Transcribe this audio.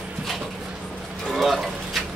Good luck.